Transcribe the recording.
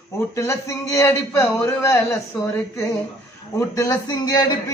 வீட்டுல சிங்கி அடிப்ப ஒரு வேலை சோறுக்கு, வீட்டுல சிங்கி அடிப்ப.